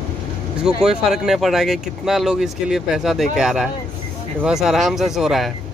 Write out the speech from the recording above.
इसको कोई फर्क नहीं पड़ रहा है कि कितना लोग इसके लिए पैसा दे के आ रहा है, बस आराम से सो रहा है।